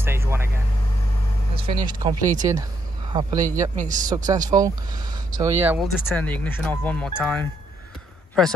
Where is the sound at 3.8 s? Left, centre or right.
Right.